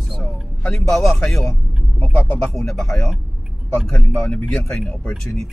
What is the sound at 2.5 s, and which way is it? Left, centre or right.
Speech, centre.